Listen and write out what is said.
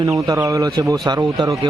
ઉતારો આવેલો છે, બહુ સારો ઉતારો.